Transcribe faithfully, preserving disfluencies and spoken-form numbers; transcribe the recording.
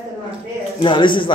Like this. No, this is like.